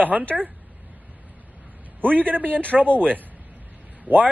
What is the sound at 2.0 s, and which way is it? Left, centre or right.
Speech, right.